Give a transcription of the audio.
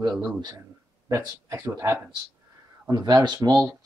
Will lose, and that's actually what happens. On a very small